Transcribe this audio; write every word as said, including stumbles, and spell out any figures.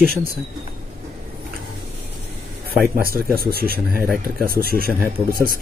हैं, fight master के association है, राइटर का एसोसिएशन है, प्रोड्यूसर्स।